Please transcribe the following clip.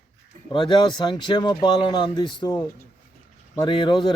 ప్రజా సంక్షేమ పాలన అందిస్తూ మరి ఈరోజు.